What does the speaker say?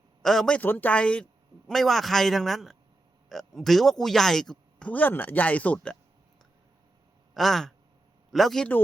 ไม่สนใจไม่ว่าใครทั้งนั้น ถือว่ากูใหญ่เพื่อนอะใหญ่สุดอะ แล้วคิดดู